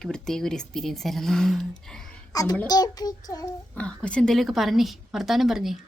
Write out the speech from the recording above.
പ്രത്യേക ഒരു എക്സ്പീരിയൻസ് ആയിരുന്നു. നമ്മൾ കൊച്ചെന്തേലുമൊക്കെ പറഞ്ഞേ, വർത്താനം പറഞ്ഞേ.